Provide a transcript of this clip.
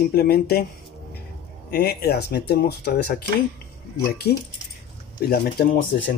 Simplemente las metemos otra vez aquí y aquí, y la metemos.